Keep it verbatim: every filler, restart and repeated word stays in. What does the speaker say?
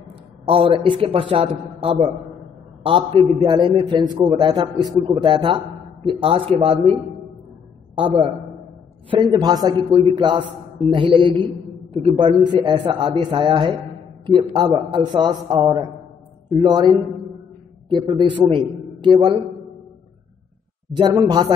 और इसके पश्चात अब आपके विद्यालय में फ्रेंच को बताया था, स्कूल को बताया था कि आज के बाद में अब फ्रेंच भाषा की कोई भी क्लास नहीं लगेगी, क्योंकि बर्लिन से ऐसा आदेश आया है कि अब अल्सास और लॉरेन के प्रदेशों में केवल जर्मन भाषा।